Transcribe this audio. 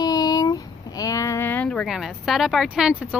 And we're gonna set up our tents. It's a